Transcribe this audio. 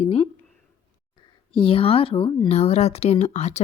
ಯಾರು ನವರಾತ್ರಿಯನ್ನು.